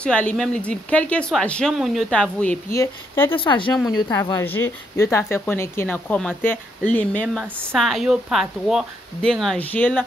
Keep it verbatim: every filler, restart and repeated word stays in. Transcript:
A li menm li di, kèlkeswa jan moun yo ta voye pye, kèlkeswa jan moun yo ta vanje, yo ta fè konnen ke nan kòmantè, li menm sa yo pa twò deranje l.